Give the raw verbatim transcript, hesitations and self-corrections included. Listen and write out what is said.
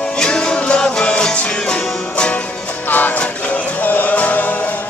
You love her too. I love her.